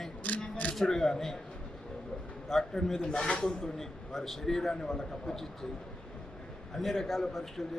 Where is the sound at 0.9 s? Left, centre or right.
Centre.